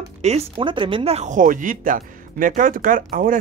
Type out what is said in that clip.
Es una tremenda joyita. Me acaba de tocar ahora.